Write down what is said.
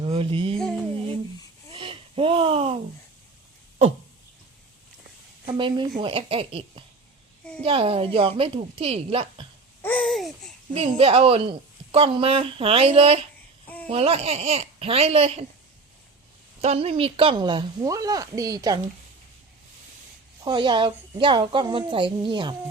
อลีน ว้าว โอ้ ทำไมมีหัวแอกแอกอีก ย่าหยอกไม่ถูกที่อีกละ วิ่งไปเอากล้องมาหายเลย หัวเราะแอะแอะหายเลย ตอนไม่มีกล้องล่ะ หัวเราะดีจัง พอย่าเอากล้องมาใส่เงียบ